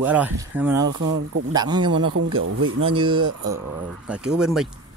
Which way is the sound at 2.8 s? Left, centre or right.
Centre.